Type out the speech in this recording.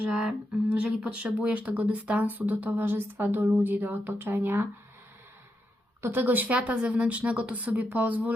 Że jeżeli potrzebujesz tego dystansu do towarzystwa, do ludzi, do otoczenia, do tego świata zewnętrznego, to sobie pozwól.